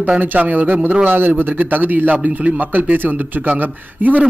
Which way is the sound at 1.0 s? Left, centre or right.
Right.